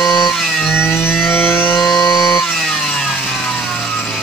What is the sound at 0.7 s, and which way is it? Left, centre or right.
Vehicle, left.